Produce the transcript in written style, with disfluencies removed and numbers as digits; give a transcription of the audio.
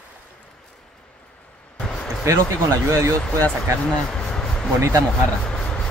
Espero que con la ayuda de Dios pueda sacar una bonita mojarra.